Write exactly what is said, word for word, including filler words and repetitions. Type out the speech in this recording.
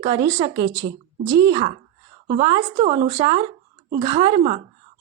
કરી શકે છે. જી હા, વાસ્તુ અનુસાર ઘરમાં.